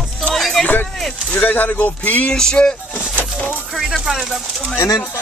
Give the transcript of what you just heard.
You guys had to go pee and shit? Well, Karina brought it up. And then.